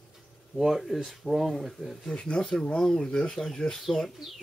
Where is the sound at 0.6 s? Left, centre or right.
Centre.